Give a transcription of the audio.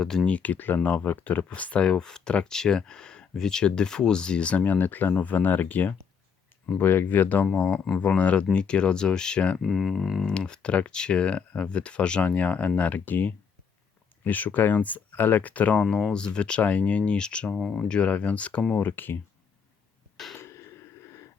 Rodniki tlenowe, które powstają w trakcie, wiecie, dyfuzji, zamiany tlenu w energię, bo jak wiadomo, wolne rodniki rodzą się w trakcie wytwarzania energii i szukając elektronu zwyczajnie niszczą, dziurawiąc komórki.